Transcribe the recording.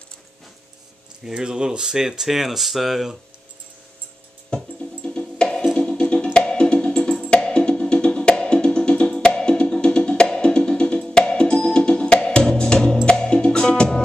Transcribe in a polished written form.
Here's a little Santana style.